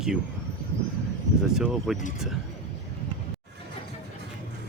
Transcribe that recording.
За цього Водіце.